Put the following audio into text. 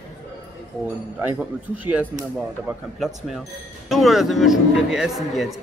Und eigentlich wollten wir Sushi essen, aber da war kein Platz mehr. So, da sind wir schon wieder. Wir essen jetzt.